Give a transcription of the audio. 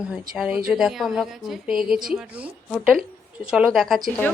হয়েছে। আর এই যে দেখো আমরা পেয়ে গেছি হোটেল, চলো দেখাচ্ছি।